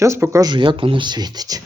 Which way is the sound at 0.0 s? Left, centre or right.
Right.